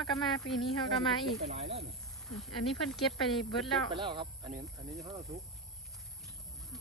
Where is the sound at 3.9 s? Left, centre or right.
Centre.